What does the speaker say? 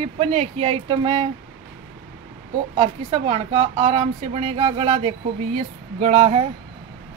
पने की आइटम है तो हर किसी बाण का आराम से बनेगा। गला देखो भी, ये गला है।